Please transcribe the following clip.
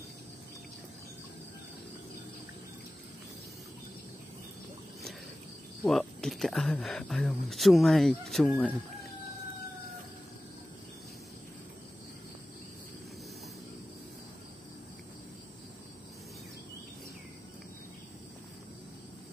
Wow, kita sungai.